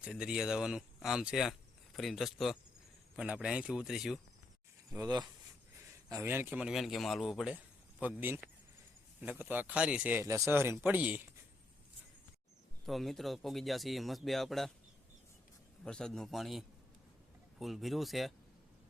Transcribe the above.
છે દરિયા જવાનું આમ છે ફરીને રસ્તો, પણ આપણે અહીંથી ઉતરીશું. જો તો આ વેણકીમાં ને વેણકીમાં હાલવું પડે પગ દીન, નકર તો આ ખારી છે એટલે સહરીને પડીએ. તો મિત્રો, પોગી ગયા છીએ મસ્ત બે આપણા. વરસાદનું પાણી ફૂલ ભીરું છે.